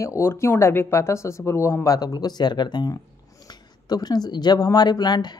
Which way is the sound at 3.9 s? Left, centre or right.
Left.